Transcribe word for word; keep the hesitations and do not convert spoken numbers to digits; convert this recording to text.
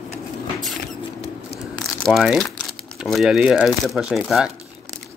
Ouais. On va y aller avec le prochain pack.